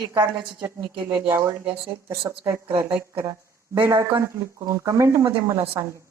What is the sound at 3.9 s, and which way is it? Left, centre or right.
A woman's voice, right.